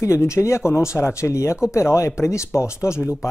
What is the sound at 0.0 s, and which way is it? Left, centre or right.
Speech, left.